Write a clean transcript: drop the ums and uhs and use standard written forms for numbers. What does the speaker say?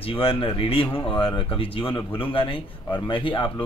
जीवन ऋणी हूँ और कभी जीवन में भूलूंगा नहीं। और मैं भी आप लोग।